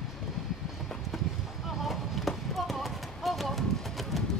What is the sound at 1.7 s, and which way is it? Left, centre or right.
Basketball bounce, centre.